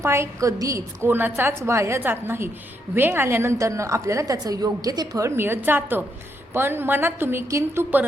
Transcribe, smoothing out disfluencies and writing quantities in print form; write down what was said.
पाय कधीच कोणाचाच वाया जात नाही. वेळ आल्यानंतर आपल्याला त्याचं योग्य ते फळ मिळत जातं. पण मनात तुम्ही किंतु.